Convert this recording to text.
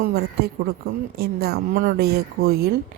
வரத்தை கொடுக்கும் இந்த அம்மனுடைய கோயில்.